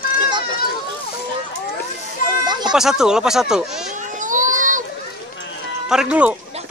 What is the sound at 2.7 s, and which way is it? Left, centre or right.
Speech, centre.